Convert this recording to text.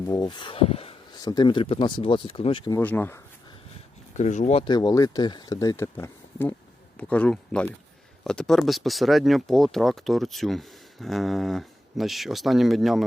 Сантиметрів 15-20 клиночки можна крижувати, валити т.д. і т.п. Ну, покажу далі. А тепер безпосередньо по тракторцю. Значить, останніми днями.